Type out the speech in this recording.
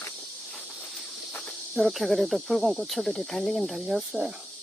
이렇게 그래도 붉은 고추들이 달리긴 달렸어요.